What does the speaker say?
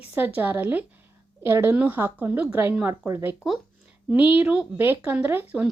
Mixer ಜಾರಲ್ಲಿ ಎರಡನ್ನೂ ಹಾಕ್ಕೊಂಡು grind ಮಾಡ್ಕೊಳ್ಬೇಕು. ನೀರು ಬೇಕಂದರೆ.